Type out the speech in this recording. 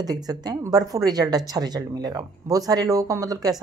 देख सकते हैं, भरपूर रिजल्ट, अच्छा रिजल्ट मिलेगा। बहुत सारे लोगों का मतलब कैसा।